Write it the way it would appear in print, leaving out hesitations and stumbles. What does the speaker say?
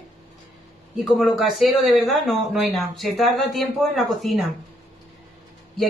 Y como lo casero de verdad no hay nada. Se tarda tiempo en la cocina. Y